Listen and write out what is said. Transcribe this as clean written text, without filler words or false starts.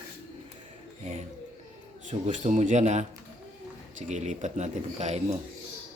Ayan. So gusto mo dyan ha. Sige, lipat natin pagkain mo.